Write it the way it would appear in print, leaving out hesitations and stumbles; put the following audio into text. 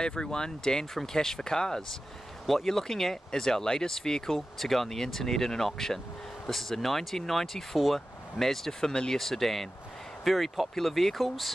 Everyone, Dan from Cash for Cars. What you're looking at is our latest vehicle to go on the internet in an auction. This is a 1994 Mazda Familia sedan. Very popular vehicles.